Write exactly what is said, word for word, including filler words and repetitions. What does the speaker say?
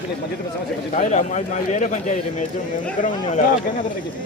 కాదురా, మాది మాది వేరే పంచాయతీ. మేము ఇద్దరం మేము ముగ్గురం ఉండేవాళ్ళం.